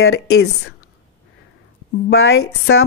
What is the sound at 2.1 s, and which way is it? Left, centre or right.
Speech, left.